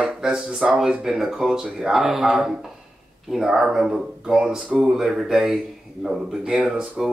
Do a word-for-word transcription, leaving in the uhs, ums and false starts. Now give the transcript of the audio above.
That's just always been the culture here. I, I, you know, I remember going to school every day, you know, the beginning of school.